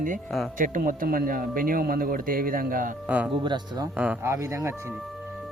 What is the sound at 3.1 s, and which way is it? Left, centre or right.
Speech, right.